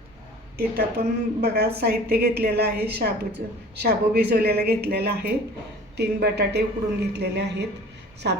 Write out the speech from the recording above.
इथं आपण बघा साहित्य घेतलेलं आहे. शाबू भिजवलेला घेतलेला आहे. 3 बटाटे उकडून घेतलेले आहेत. 7.